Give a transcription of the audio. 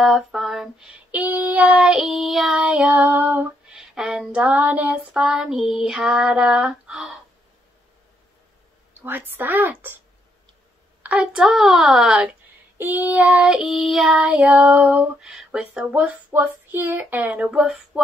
A farm, E-I-E-I-O. And on his farm he had a, what's that? A dog, E-I-E-I-O. With a woof woof here and a woof woof.